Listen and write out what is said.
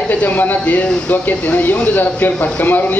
त्याच्या मनात हे डोक्यात आहे ना, येऊन दे जरा फेरफटका मारून.